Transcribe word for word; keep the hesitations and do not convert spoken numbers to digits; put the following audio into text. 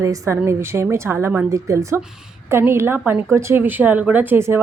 వేస్తారనే విషయమే చాలా మందికి తెలుసు. కానీ ఇలా పనికొచ్చే విషయాలు కూడా చేసే.